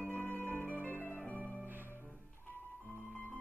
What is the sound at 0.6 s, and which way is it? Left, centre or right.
Music, right.